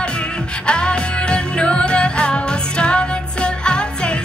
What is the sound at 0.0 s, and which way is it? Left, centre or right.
Music, centre.